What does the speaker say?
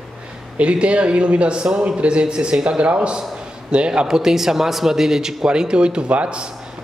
Ele tem a iluminação em 360 graus, né? A potência máxima dele é de 48 watts.